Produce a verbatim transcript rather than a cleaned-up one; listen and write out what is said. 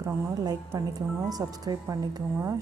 Like பண்ணிக்கோங்க, subscribe பண்ணிக்கோங்க.